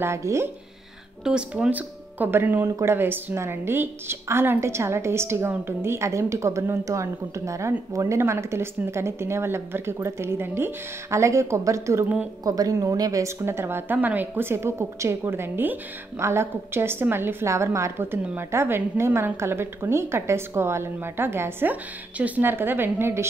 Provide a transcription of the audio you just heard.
అలాగే 2 స్పూన్స్ కొబ్బరి నూనె కూడా వేస్తున్నానండి. చాలా అంటే చాలా టేస్టీగా ఉంటుంది. అదేమిటి కొబ్బరి నూనెతో అనుకుంటున్నారా? వండిన మనకు తెలుస్తుంది కానీ తినే వాళ్ళు ఎవ్వరికీ కూడా తెలియదండి. అలాగే కొబ్బరి తురుము, కొబ్బరి నూనె వేసుకున్న తర్వాత మనం ఎక్కువసేపు కుక్ చేయకూడదండి. అలా కుక్ చేస్తే మళ్ళీ ఫ్లేవర్ మారిపోతుందన్నమాట. వెంటనే మనం కలబెట్టుకుని కట్టేసుకోవాలన్నమాట గ్యాస్. చూస్తున్నారు కదా, వెంటనే డిష్